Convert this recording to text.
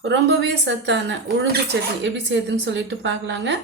ரொம்பவே சத்தான உளுந்து சட்னி எப்படி செய்யுதுன்னு சொல்லிட்டு பார்க்கலாங்க.